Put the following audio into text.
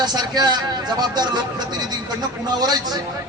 सारख्या जबाबदार लोकप्रतिनिधींकडनं कुणावरच.